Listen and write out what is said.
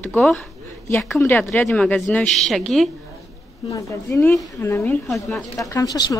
Гоҳ якум ряд, ряди магазинои шишагӣ, магазини анамин. Ҳозир ман рақамша шумо.